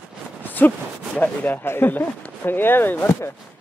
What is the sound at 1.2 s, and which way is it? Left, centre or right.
Speech, left.